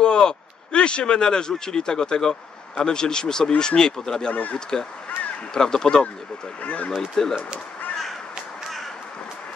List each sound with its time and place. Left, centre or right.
0.0 s speech: left
4.3 s speech: left
4.6 s speech: left
6.6 s speech: left
7.2 s speech: centre